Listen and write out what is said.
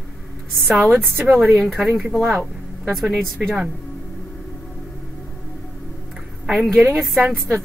Solid stability and cutting people out. That's what needs to be done. I am getting a sense that